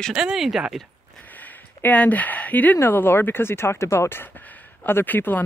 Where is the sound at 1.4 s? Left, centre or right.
Left.